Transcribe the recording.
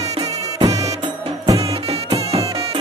(no speech)